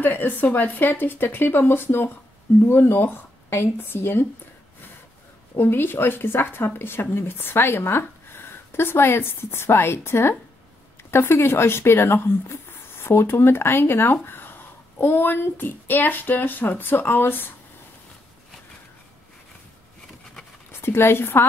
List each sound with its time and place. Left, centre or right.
0.0 s speech: left
5.6 s a child's voice: left
20.8 s speech: left